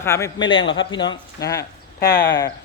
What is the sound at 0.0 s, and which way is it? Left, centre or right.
A man's voice, centre.